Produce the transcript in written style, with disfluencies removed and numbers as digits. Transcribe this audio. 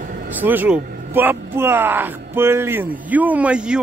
Слышу, бабах, блин, ё-моё!